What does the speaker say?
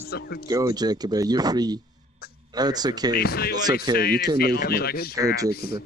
Go, Jacob. You're free. No, it's okay. It's okay. You can leave. Go, Jacob.